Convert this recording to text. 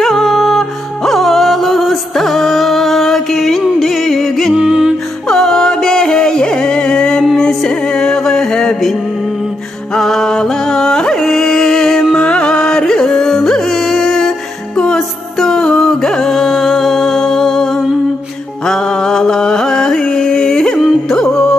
Олуста күндүгүн обейем сөҕөбүн алаһым арылы кустугам алаһым.